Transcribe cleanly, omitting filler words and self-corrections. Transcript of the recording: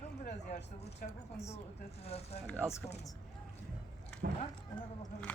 Biraz yaşlı. Bu çakı fındığı öte tarafta. Hadi az kapat. Ha? Ona da bakabilir.